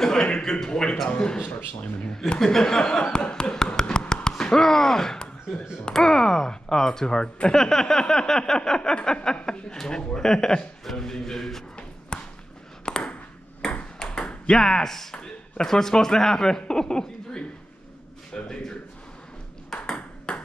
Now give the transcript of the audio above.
Like a good point. I will start slamming here. Oh, too hard. Going for it. 17-2. Yes! That's what's supposed to happen. 17-3. 17-3.